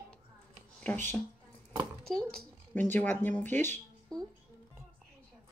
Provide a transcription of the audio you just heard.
Proszę. Dzięki. Będzie ładnie, mówisz?